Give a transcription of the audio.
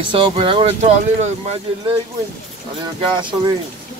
It's open. I'm going to throw a little magic liquid, a little gasoline.